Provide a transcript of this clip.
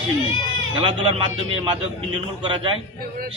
খেলাধুলার মাধ্যমে মাদক নির্মূল করা যায়।